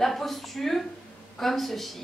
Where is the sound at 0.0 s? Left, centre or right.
Centre.